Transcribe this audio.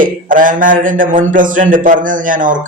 Real മാഡ്രിഡിന്റെ മുൻ president പറഞ്ഞത് ഞാൻ ഓർക്കുക.